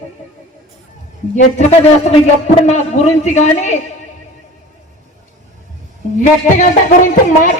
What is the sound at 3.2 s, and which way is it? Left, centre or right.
Speech, left.